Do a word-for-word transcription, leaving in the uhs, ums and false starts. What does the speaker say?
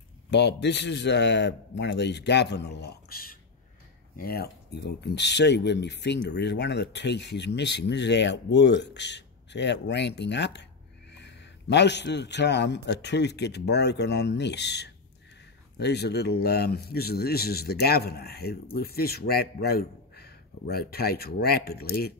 Bob, this is uh, one of these governor locks. Now, you can see where my finger is. One of the teeth is missing. This is how it works. See how it's ramping up? Most of the time, a tooth gets broken on this. These are little, um, this is, this is the governor. If this rat ro rotates rapidly, it